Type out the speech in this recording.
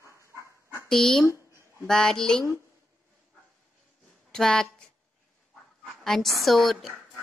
Team, paddling, twack and sword.